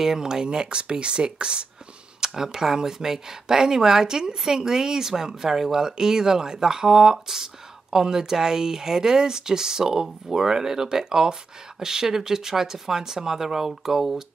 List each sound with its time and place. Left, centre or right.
0.0 s speech: centre